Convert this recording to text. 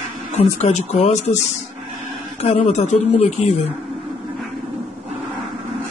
Quando ficar de costas. Caramba, tá todo mundo aqui, velho.